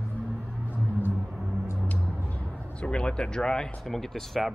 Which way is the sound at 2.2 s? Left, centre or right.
Left.